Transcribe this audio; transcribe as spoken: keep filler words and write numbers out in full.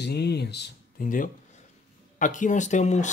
Coisinhas, entendeu? Aqui nós temos.